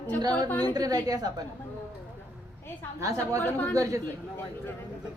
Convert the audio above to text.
उंदरावर नियंत्रण राहते या सापानं. हा साप वाचवणं खूप गरजेचं आहे.